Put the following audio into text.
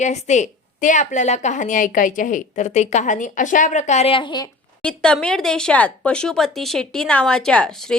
असते ते आपल्याला कहाणी ऐकायची आहे. तर ते कहाणी अशा प्रकारे आहे की तमिळ देशात पशुपती शेट्टी नावाच्या.